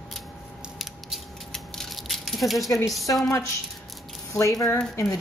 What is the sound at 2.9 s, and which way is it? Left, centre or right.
Speech, centre.